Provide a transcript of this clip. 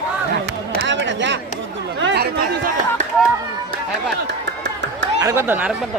আরেকবার দেন, আরেকবার দেন।